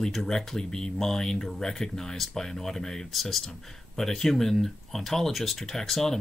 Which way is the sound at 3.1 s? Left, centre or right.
Centre.